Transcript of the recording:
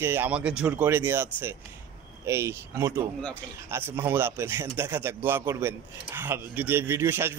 আমাকে জোর করে নিয়ে যাচ্ছে এই মোটু আসিফ মাহমুদ আপেল। দেখা যাক, দোয়া করবেন। আর যদি এই ভিডিও শেষ।